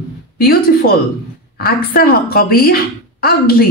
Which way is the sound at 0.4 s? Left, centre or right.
Left.